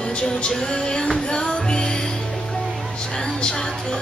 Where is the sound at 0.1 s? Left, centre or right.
Left.